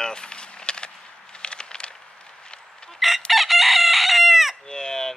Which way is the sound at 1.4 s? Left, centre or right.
Left.